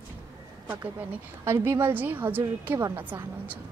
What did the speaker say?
पक्कै पनि। अनि विमलजी, हजुर के भन्न चाहनुहुन्छ?